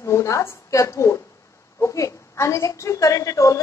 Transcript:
Known as cathode. Okay, and electric current, it always